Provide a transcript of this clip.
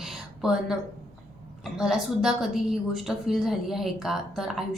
पण मलासुद्धा कधी ही गोष्ट फील झाली आहे का? तर आयुष्य.